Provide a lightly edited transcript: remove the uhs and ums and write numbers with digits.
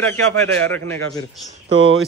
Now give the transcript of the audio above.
क्या फ़ायदा यार रखने का फिर। तो।